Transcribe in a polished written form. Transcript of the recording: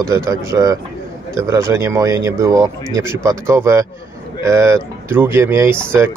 Także te wrażenie moje nie było nieprzypadkowe. Drugie miejsce.